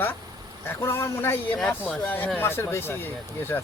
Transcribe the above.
এখন আমার মনে হয় এক মাসের বেশি এসে।